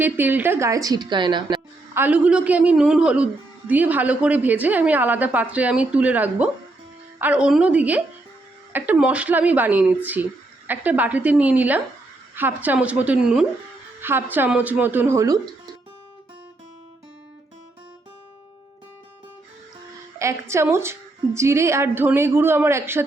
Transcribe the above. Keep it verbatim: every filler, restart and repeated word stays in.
তেলটা গায়ে ছিটকায় না। আলুগুলোকে আমি নুন হলুদ দিয়ে ভালো করে ভেজে আমি আলাদা পাত্রে আমি তুলে রাখবো। আর অন্যদিকে একটা মশলা আমি বানিয়ে নিচ্ছি। একটা বাটিতে নিয়ে নিলাম হাফ চামচ মতন নুন, হাফ চামচ মতন হলুদ, এক চামচ জিরে আর ধনে গুঁড়ো আমার একসাথে।